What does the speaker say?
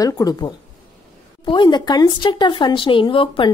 கொடுப்போம். இப்போ இந்த கன்ஸ்ட்ரக்டர் ஃபங்க்ஷனை இன்வோக்.